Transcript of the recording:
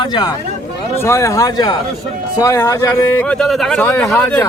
6000, 6000, 6001, 6000।